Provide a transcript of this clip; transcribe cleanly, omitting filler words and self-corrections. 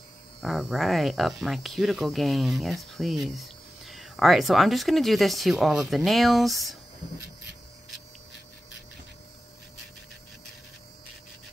All right, up my cuticle game. Yes, please. All right, so I'm just going to do this to all of the nails.